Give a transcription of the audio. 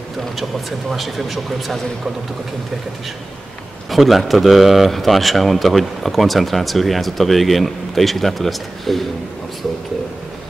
A csapat szerintem a második félben sokkal jobb százalékkal dobtuk a kintieket is. Hogy láttad, Tamás is elmondta, hogy a koncentráció hiányzott a végén. Te is így láttad ezt? Igen, abszolút.